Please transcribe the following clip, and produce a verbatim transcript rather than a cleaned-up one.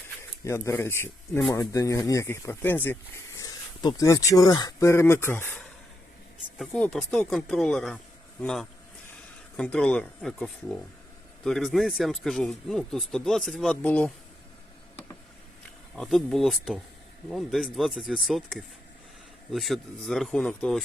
Я, до речі, не маю до нього ніяких претензій. Тобто я вчора перемикав з такого простого контролера на контролер EcoFlow. То різниця, я вам скажу, ну, тут сто двадцять ват було, а тут було сто. Ну, десь двадцять відсотків за, що, за рахунок того,